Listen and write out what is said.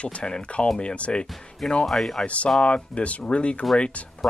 Tenant call me and say, you know, I saw this really great